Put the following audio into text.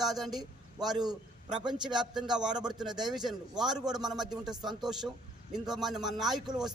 కాదండి, వారు ప్రపంచవ్యాప్తంగా వాడబడుతున్న దైవజనులు. వారు కూడా మన మధ్య ఉంటే సంతోషం. ఇంతమంది మన నాయకులు.